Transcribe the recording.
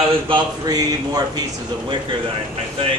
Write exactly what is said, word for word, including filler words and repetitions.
There's about three more pieces of wicker that I, I think.